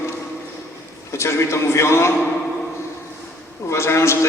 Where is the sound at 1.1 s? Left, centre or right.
Left.